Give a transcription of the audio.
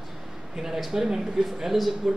In an experiment, if L is equal